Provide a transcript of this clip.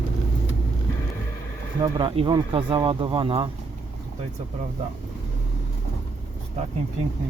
Dobra, Iwonka załadowana. Tutaj co prawda w takim pięknym